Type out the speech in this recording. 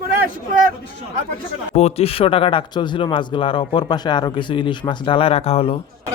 2500 টাকা ডাক চলছিল মাছগুলো। আর অপর পাশে আরো কিছু ইলিশ মাছ ডালায় রাখা হলো।